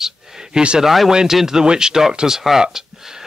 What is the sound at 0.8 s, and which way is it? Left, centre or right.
Speech, centre.